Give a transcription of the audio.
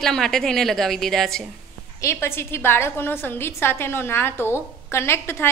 એટલા માટે થઈને લગાવી દીધા છે. એ પછીથી બાળકોનો સંગીત સાથેનો નાતો કનેક્ટ થાય.